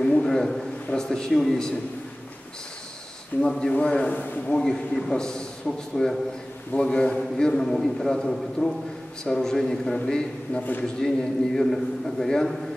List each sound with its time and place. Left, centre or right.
0.0 s a sound: centre
0.9 s a man's voice: centre
3.4 s a man's voice: centre
4.1 s a man's voice: left
4.5 s a man's voice: centre